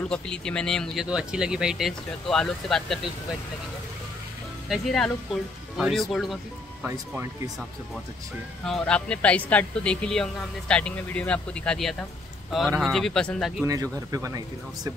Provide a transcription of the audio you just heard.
Coffee ली थी मैंने, मुझे तो अच्छी लगी भाई टेस्ट। तो आलोक से बात करते हैं, उसको कैसी लगी। तो कैसी रहा Alok cold Oreo cold coffee? Price point के हिसाब से बहुत अच्छी है। हाँ, और आपने प्राइस कार्ड तो देख ही लिया होगा, हमने स्टार्टिंग में वीडियो में आपको दिखा दिया था। और मुझे भी पसंद आ गई। तूने जो घर पे बनाई थी ना उससे।